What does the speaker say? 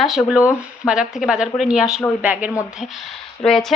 সেগুলো বাজার থেকে বাজার করে নিয়ে আসলো, ওই ব্যাগের মধ্যে রয়েছে।